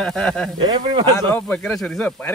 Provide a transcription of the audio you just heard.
Primo. Ah, no, pues que era chorizo de puerco.